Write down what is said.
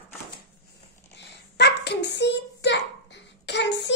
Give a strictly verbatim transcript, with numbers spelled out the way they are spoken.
But can see the, can see.